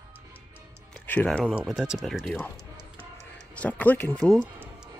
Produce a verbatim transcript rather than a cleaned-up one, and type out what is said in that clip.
Shit, I don't know, but that's a better deal. Stop clicking, fool.